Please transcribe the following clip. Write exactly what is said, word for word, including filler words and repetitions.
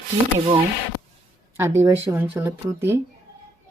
এবং আদিবাসী অঞ্চলে প্রতি।